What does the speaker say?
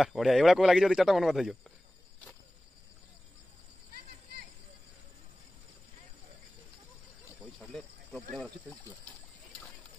ବଢ଼ିଆ, ଏଇଭଳିଆ କୋଉ ଲାଗିଯିବ, ଦି ଚାରିଟା ମନ କଥା ହେଇଯିବ। ଛାଡ଼ିଲେ ପୁରା ଅଛି।